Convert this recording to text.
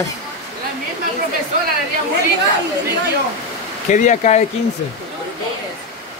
La misma profesora le dio Julita. ¿Qué día cae 15? Lunes.